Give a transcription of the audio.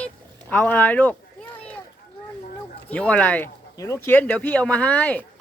เอาอะไรลูก หิวอะไร หิวลูกชิ้นเดี๋ยวพี่เอามาให้